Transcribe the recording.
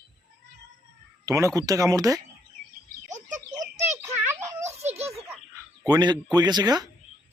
তোমার না কুত্তে কামড় দেয়? কই গেছে গা?